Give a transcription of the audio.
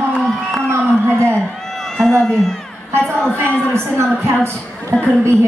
Hi, Mama. Hi, Dad. I love you. Hi to all the fans that are sitting on the couch that couldn't be here.